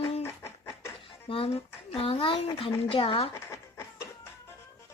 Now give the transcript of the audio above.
망한 감자.